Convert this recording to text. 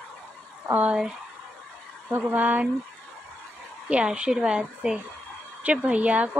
और भगवान के आशीर्वाद से जब भैया को।